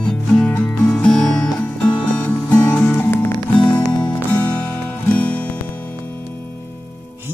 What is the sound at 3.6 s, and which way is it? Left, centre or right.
Music, centre.